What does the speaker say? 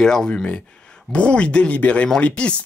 La revue, mais brouille délibérément les pistes.